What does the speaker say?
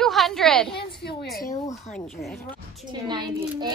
200. My hands feel weird. 200. 298.